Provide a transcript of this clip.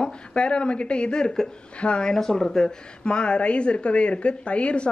வேறு நம்மக்கிட்ட இது இருக்குது, என்ன சொல்கிறது, ரைஸ் இருக்கவே இருக்குது. தயிர்.